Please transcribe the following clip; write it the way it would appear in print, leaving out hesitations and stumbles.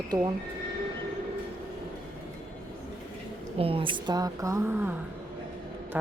Тон. Ось така.